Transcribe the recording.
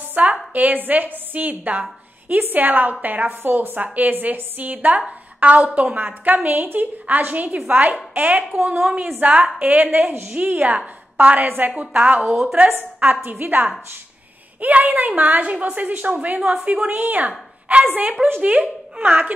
Exercida. E se ela altera a força exercida, automaticamente a gente vai economizar energia para executar outras atividades. E aí na imagem vocês estão vendo uma figurinha, exemplos de máquina.